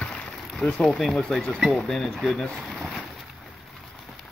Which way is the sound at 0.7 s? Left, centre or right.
Centre.